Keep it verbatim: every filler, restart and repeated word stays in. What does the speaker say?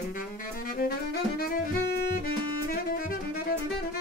(no speech)